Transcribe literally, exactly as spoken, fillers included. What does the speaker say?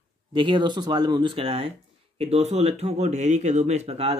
देखिए दोस्तों, सवाल नंबर उन्नीस कह रहा है कि दो सौ लट्ठों को ढेरी के रूप में इस प्रकार।